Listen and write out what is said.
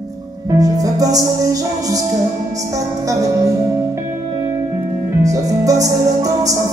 Je fais passer les gens jusqu'à 7h30. Ça fait passer le temps, ça.